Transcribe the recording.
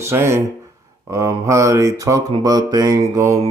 Saying, how they talking about they ain't gonna